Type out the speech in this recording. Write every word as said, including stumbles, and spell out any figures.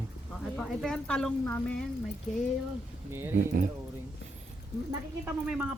Oh, ito, ito yung talong namin, may kale. Mary in the orange. Nakikita mo may mga